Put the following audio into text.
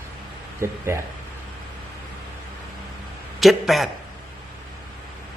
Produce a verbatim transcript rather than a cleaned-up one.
เจ็ดแปด เจ็ดแปด